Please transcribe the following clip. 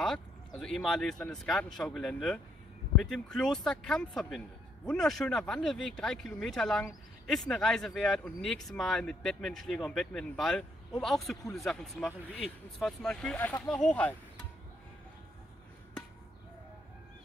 Also ehemaliges Landesgartenschaugelände, mit dem Kloster Kamp verbindet. Wunderschöner Wanderweg, 3 Kilometer lang, ist eine Reise wert und nächstes Mal mit Badmintonschläger und Badmintonball, um auch so coole Sachen zu machen wie ich. Und zwar zum Beispiel einfach mal hochhalten.